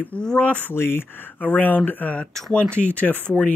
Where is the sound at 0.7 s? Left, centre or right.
Left.